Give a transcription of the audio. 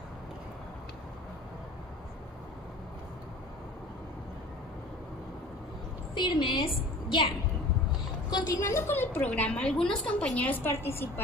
Firmes, ya. Continuando con el programa, algunos compañeros participaron.